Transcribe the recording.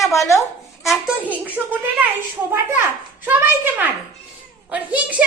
বলো, এত হিংসুকুটে না এই শোভাটা, সবাইকে মারে। ওর হিংসে।